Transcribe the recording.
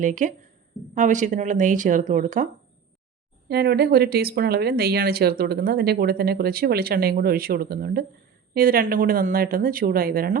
ആവശ്യത്തിനുള്ള നെയ്യ് ചേർത്ത് കൊടുക്കാം. ഞാനിവിടെ 1 ടീസ്പൂൺ അളവിൽ നെയ്യാണ് ചേർത്ത് കൊടുക്കുന്നത്. അതിന്റെ കൂടെ തന്നെ കുറച്ച് വെളിച്ചെണ്ണയും കൂടി ഒഴിച്ചു കൊടുക്കുന്നുണ്ട്. ഇത് രണ്ടും കൂടി നന്നായിട്ടൊന്ന് ചൂടായി വരണം.